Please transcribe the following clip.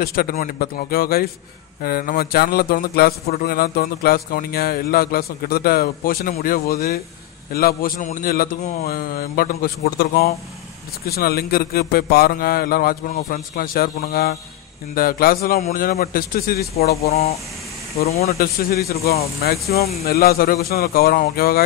Test attend பண்ணி பார்த்துக்கலாம். ஓகேவா கைஸ்? நம்ம சேனலில் தொடர்ந்து கிளாஸ் போட்டுருக்கோம். எல்லாம் தொடர்ந்து கிளாஸ் கவனிங்க. எல்லா கிளாஸும் கிட்டத்தட்ட போர்ஷனும் முடிய போகுது. எல்லா போர்ஷனும் முடிஞ்சு எல்லாத்துக்கும் இம்பார்ட்டன்ட் கொஸ்டின் கொடுத்துருக்கோம். டிஸ்கிரிப்ஷனில் லிங்க் இருக்குது, போய் பாருங்கள். எல்லோரும் வாட்ச் பண்ணுங்கள், ஃப்ரெண்ட்ஸ்க்கெலாம் ஷேர் பண்ணுங்கள். இந்த கிளாஸ்லாம் முடிஞ்சோன்னா நம்ம டெஸ்ட் சீரிஸ் போட போகிறோம். ஒரு 3 டெஸ்ட் சீரிஸ் இருக்கும். மேக்ஸிமம் எல்லா சர்வே கொஸ்டினும் அதில் கவர் ஆகும். ஓகேவா?